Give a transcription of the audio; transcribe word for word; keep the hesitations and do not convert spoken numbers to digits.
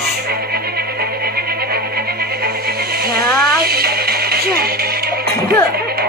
(no speech)